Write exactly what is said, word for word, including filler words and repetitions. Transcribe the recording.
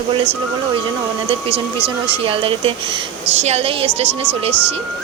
বলেছিল বলে ওই জন্য ওনাদের পিছন পিছন ও শিয়ালদারিতে শিয়ালদাহি স্টেশনে চলে এসেছি।